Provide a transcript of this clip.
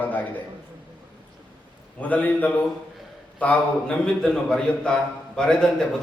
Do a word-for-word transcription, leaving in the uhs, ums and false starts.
ಮೊದಲಿನಿಂದಲೂ ತಾವು ನಂಬಿದ್ದನ್ನು ಬರೆಯುತ್ತಾ, ಬರೆದಂತೆ.